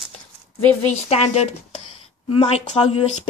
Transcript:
With the standard micro USB.